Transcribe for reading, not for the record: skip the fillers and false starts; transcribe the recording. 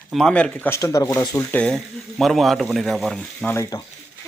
மாமியாருக்கு கஷ்டம் தரக்கூடாது சொல்லிட்டு மருமக ஆர்டர் பண்ணிடுறா பாருங்க, 4 ஐட்டம்.